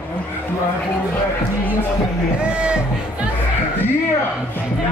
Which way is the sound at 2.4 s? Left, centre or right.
Centre.